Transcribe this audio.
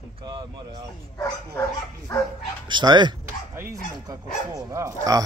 Šta je? A izmuka kod škola.